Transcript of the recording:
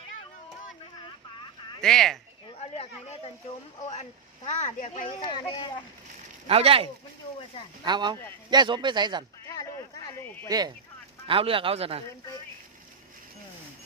เต้ เอาเลือกให้แน่กันจม โอ้ อันท่าเรียกไปท่าแน่ เอายาย มันอยู่ว่าซั่น เอา ยายสมไปใส่สั่น ท่าลูก ท่าลูก เต้ เอาเลือกเอาสั่นนะ เดินไป